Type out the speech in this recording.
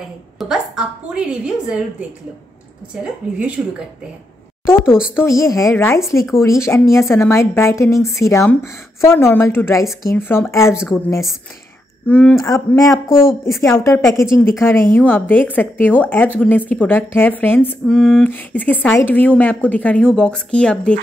तो बस आप पूरी रिव्यू ज़रूर देख लो। तो चलो रिव्यू शुरू करते हैं। तो दोस्तों ये है rice liquorice and niacinamide brightening serum for normal to dry skin from Alps Goodness. अब मैं आपको इसकी आउटर पैकेजिंग दिखा रही हूँ, आप देख सकते हो एल्प्स गुडनेस की प्रोडक्ट है फ्रेंड्स। इसके साइड व्यू मैं आपको दिखा रही हूँ बॉक्स की, आप देख।